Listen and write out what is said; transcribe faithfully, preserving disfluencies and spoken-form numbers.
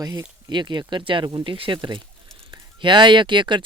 हे एक एकर चार गुंठे क्षेत्र आहे. ह्या एक एकर.